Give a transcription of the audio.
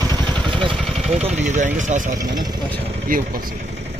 इसमें फोटो भी लिए जाएंगे साथ साथ में ना। अच्छा। ये ऊपर से।